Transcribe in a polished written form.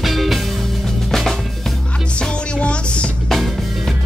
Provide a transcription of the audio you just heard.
I told you once.